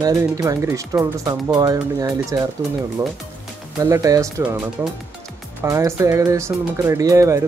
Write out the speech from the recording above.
എന്നാലും എനിക്ക് ഭയങ്കര ഇഷ്ടമുള്ളൊരു സംഭവമായതുകൊണ്ട് ഞാൻ ഇതിൽ ചേർത്തു എന്നേ ഉള്ളൂ. നല്ല ടേസ്റ്റുമാണ്. അപ്പം പായസം ഏകദേശം നമുക്ക് റെഡിയായി.